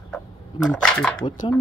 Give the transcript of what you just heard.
Ничего там.